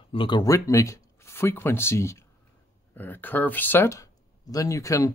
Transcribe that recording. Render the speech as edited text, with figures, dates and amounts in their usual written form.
logarithmic frequency curve set, then you can